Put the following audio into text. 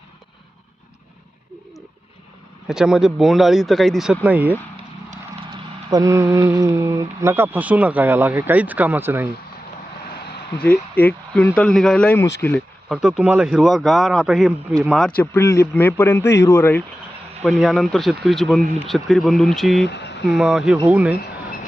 ह्याच्यामध्ये बोंडअळी तर काही दिसत नाही आहे, पण नका फसू नका याला, हे काहीच कामाचं नाही. जे 1 क्विंटल निघायलाही मुश्किल आहे. फक्त तुम्हाला हिरवागार, आता हे मार्च, एप्रिल, मेपर्यंतही हिरवं राहील, पण यानंतर शेतकरी बंधूंची हे होऊ नये.